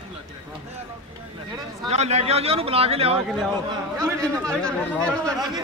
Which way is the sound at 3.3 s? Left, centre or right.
Centre.